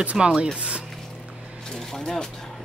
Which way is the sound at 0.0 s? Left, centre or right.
Right.